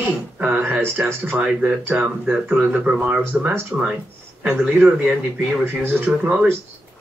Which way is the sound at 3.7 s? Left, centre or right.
Right.